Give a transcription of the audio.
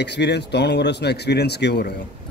Experience, 3 વર્ષનો experience કેવો રહ્યો?